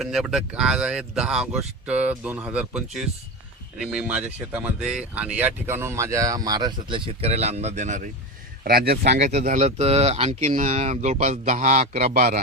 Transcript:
पंजाब डख आज आहे 10 ऑगस्ट 2025 आणि मी माझ्या शेतामध्ये आणि या ठिकाणून माझ्या महाराष्ट्रातल्या शेतकऱ्याला अंदाज देणार आहे. राज्यात सांगायचं झालं तर आणखीन जवळपास 10, 11, 12.